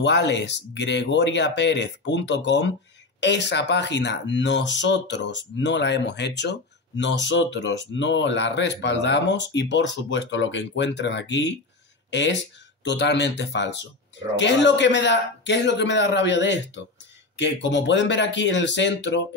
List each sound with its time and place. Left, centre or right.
0.0 s speech: left